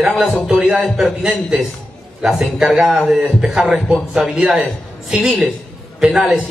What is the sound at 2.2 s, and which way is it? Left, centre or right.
A man's voice, centre.